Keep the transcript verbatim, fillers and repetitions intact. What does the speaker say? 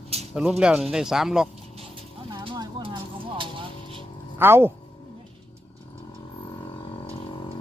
สรุปแล้วนี่ได้สามล็อก เอาหนาหน่อยอ้วนหันก็บ่เอาวะ เอา